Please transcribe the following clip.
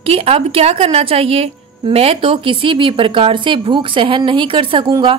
कि अब क्या करना चाहिए, मैं तो किसी भी प्रकार से भूख सहन नहीं कर सकूंगा।